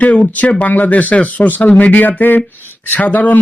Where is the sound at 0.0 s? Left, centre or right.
Left.